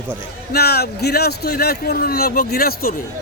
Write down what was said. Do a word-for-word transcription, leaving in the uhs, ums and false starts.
পারে? না, গৃহস্থ এটা কোন লাগবো গৃহস্থ রে।